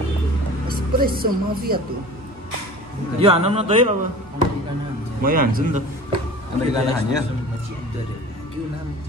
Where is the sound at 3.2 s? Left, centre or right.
Centre.